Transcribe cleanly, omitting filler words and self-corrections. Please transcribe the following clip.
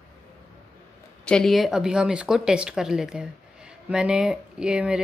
चलिए अभी हम इसको टेस्ट कर लेते हैं। मैंने ये मेरे